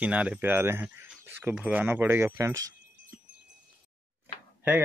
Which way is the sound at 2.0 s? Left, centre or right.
Right.